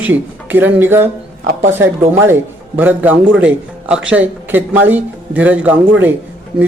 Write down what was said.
Kiran Nigal, Appasaheb Domale, Bharat Gangurde, Akshay Khetmali, Dheeraj Gangurde.